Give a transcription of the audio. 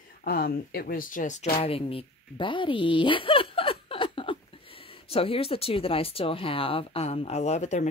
It was just driving me batty. So here's the two that I still have. I love that they're